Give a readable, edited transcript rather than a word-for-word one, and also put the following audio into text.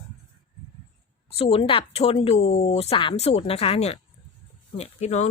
ศูนย์ดับชนอยู่สามสูตรนะคะ เนี่ย พี่น้อง